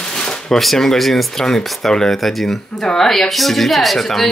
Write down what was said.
Во все магазины страны поставляет один. Да, я вообще удивляюсь. Сидит там.